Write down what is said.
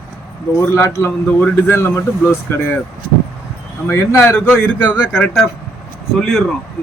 இந்த ஒரு லாட்டில், இந்த ஒரு டிசைனில் மட்டும் ப்ளவுஸ் கிடையாது. நம்ம என்ன இருக்கோ இருக்கிறத கரெக்டாக சொல்லிடுறோம்.